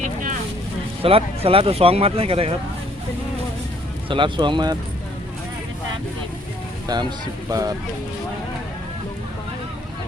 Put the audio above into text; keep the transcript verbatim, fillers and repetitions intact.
สลัดสลัดเอาสองมัดเลยก็ได้ครับ สลัดสองมัด สามสิบบาท